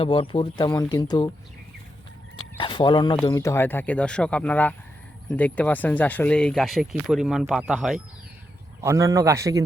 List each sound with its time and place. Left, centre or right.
0.0 s speech: left
2.6 s speech: left; by 7.9 s centre
8.8 s a man's voice: centre